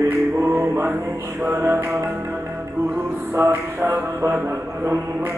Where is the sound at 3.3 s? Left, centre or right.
Right.